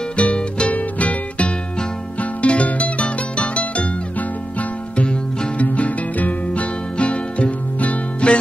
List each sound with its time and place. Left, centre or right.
0.2 s music: left